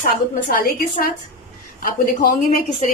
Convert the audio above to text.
साबुत मसाले के साथ। आपको दिखाऊंगी मैं किस तरह।